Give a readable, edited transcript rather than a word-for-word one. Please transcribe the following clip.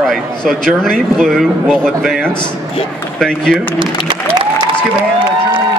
Right, so Germany Blue will advance. Thank you. Let's give a hand to Germany.